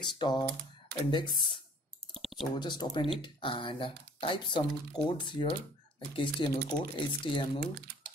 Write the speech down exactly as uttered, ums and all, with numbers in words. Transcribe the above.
Star index. So just open it and type some codes here, like H T M L code, H T M L.